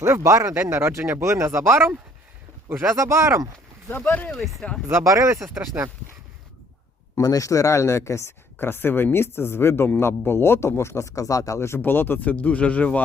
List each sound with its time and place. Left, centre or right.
0.0 s speech: right
0.5 s speech: right
2.9 s speech: right
3.8 s speech: left
4.3 s speech: centre
5.0 s speech: right
5.7 s speech: right
7.2 s speech: left
8.5 s speech: left
11.7 s speech: left